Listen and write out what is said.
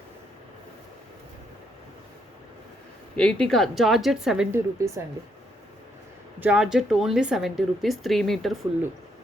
80 కాదు, georgette 70 rupees అండి. Georgette only 70 rupees, 3 meter full.